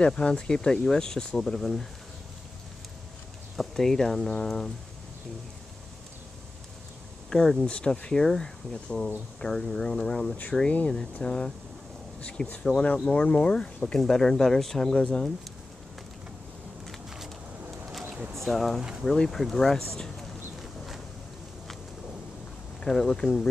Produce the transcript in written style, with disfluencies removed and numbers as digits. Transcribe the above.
At pondscape.us, just a little bit of an update on the garden stuff here. We got the little garden growing around the tree, and it just keeps filling out more and more, looking better and better as time goes on. It's really progressed. Got it looking